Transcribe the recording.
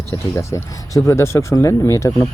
আচ্ছা ঠিক আছে। সুপ্রিয় দর্শক শুনলেন, মেয়েটা কোনো